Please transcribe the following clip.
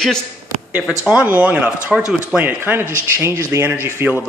If it's on long enough, it's hard to explain. It kind of just changes the energy field of